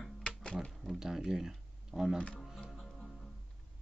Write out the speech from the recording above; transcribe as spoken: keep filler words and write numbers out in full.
Right, Robert Downey Junior Iron Man.